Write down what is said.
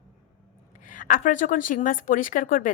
আপনারা যখন শিং মাছ পরিষ্কার করবেন।